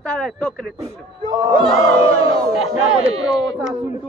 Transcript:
A estos cretinos. No. Me hago de prosas un